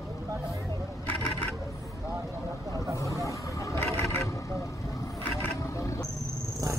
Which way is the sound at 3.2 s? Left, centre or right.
Left.